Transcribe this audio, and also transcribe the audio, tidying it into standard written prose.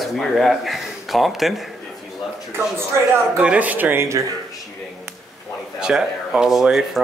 We are at Compton. Come straight out of Look at this stranger. Chet, all the way from.